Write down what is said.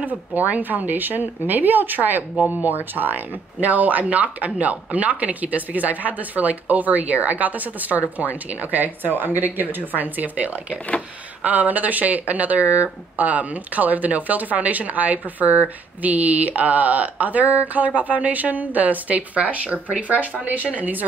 Kind of a boring foundation. Maybe I'll try it one more time. No, I'm not gonna keep this because I've had this for like over a year. I got this at the start of quarantine, okay? So I'm gonna give it to a friend, see if they like it. Another shade, another color of the No Filter foundation. I prefer the other ColourPop foundation, the Stay Fresh or Pretty Fresh foundation, and these are